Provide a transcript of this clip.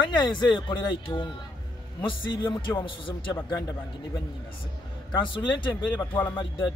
Manya enze yekolera itongwa. Musiibye mutya oba musuze mutya baganda bange ne bannyinaze? Kansuubire nti embeera ebatwala malidadi.